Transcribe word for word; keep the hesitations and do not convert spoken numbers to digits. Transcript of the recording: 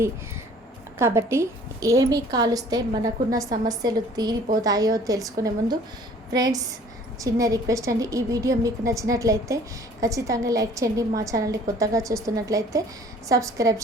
కాబట్టి ఏమి కాలుస్తే మనకున్న సమస్యలు తీరిపోతాయో తెలుసుకునే ముందు ఫ్రెండ్స్, చిన్న రిక్వెస్ట్ అండి. ఈ వీడియో మీకు నచ్చినట్లయితే ఖచ్చితంగా లైక్ చేయండి. మా ఛానల్ని కొత్తగా చూస్తున్నట్లయితే సబ్స్క్రైబ్.